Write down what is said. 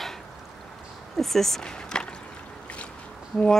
This is water.